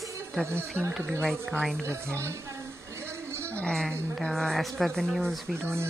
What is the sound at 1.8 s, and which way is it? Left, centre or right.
Speech, right.